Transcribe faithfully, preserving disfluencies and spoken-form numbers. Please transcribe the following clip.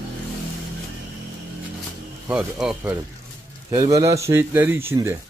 Hadi aferin. Kerbela şehitleri içinde.